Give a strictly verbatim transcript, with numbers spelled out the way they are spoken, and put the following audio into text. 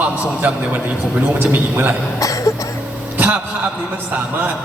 ความทรงจำในวันนี้ผมไม่รู้มันจะมีอีกเมื่อไหร่ ถ้าภาพนี้มันสามารถ